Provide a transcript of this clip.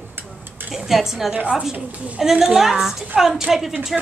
That's another option. And then the last type of interpretation.